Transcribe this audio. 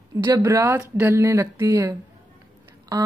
जब रात ढलने लगती है।